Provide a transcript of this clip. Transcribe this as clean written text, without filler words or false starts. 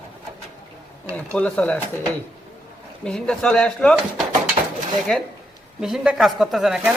হ্যাঁ, খুলে চলে আসছে। এই মেশিনটা চলে আসলো। দেখেন মেশিনটা কাজ করতেছে না কেন?